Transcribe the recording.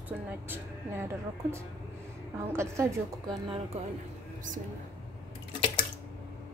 ነጭ ነው ያደረኩት። አሁን ቀጥታ ጆኩ ጋር እናደርገዋለን። ብስሚላ።